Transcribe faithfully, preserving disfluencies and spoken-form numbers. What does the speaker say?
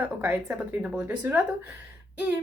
Окей, це потрібно було для сюжету. І